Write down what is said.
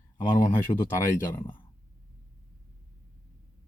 আমার মনে হয় শুধু তারাই জানে না।